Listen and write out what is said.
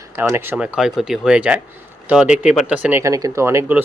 অনেক সময় ক্ষয়ক্ষতি হয়ে যায়। তো দেখতেই পারতেছেন এখানে কিন্তু অনেকগুলো।